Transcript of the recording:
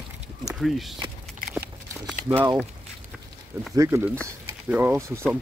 Increased smell and vigilance, they are also